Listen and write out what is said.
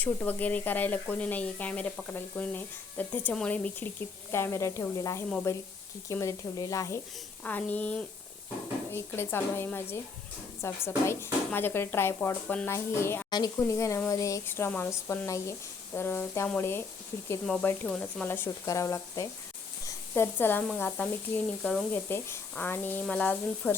Shoot वगैरे करायला कोणी नाही आहे, कॅमेरा पकडायला कोणी नाही, तर त्याच्यामुळे मी खिडकीत कॅमेरा ठेवलेला आहे, मोबाईल खिडकीमध्ये ठेवलेला आहे. आणि इकडे चालू आहे माझी साफसफाई. माझ्याकडे ट्रायपॉड पण नाही आहे आणि कोणी घरामध्ये एक्स्ट्रा माणूस पण नाही आहे, तर त्यामुळे खिडकीत मोबाईल ठेवूनच मला शूट करावं लागतं आहे. तर चला मग आता मी क्लिनिंग करून घेते आणि मला अजून फरशी.